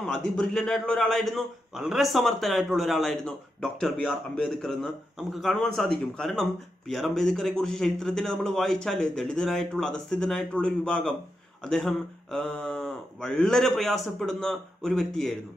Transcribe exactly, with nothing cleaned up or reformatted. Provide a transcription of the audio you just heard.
അതിബ്രില്യന്റ് ആയിട്ടുള്ള ഒരാളായിരുന്നു, വളരെ സമർത്ഥനായിട്ടുള്ള ഒരാളായിരുന്നു doctor B R Ambedkar എന്ന് നമുക്ക് കാണുവാൻ സാധിക്കും. കാരണം ബി ആർ അംബേദ്കറെ കുറിച്ച് ചരിത്രത്തിൽ നമ്മൾ വായിച്ചാൽ ദളിതനായിട്ടുള്ള അധസ്ഥിതനായിട്ടുള്ള ഒരു വിഭാഗം, അദ്ദേഹം വളരെ പ്രയാസപ്പെടുന്ന ഒരു വ്യക്തിയായിരുന്നു.